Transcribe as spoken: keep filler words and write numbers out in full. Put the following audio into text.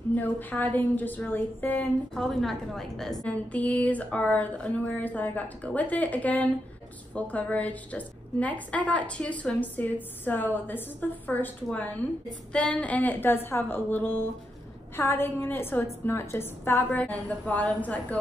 No padding, just really thin. Probably not gonna like this. And these are the underwears that I got to go with it. Again, just full coverage. Just next, I got two swimsuits. So this is the first one. It's thin and it does have a little padding in it, so it's not just fabric. And the bottoms that go